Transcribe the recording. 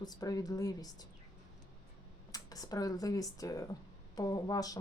Тут справедливість. Справедливість по вашому.